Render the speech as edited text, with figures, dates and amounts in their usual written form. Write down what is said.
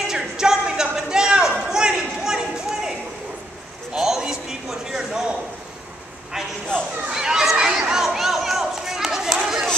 Jumping up and down, pointing, pointing, pointing. All these people here know I need help. Now scream, help, help, help, scream.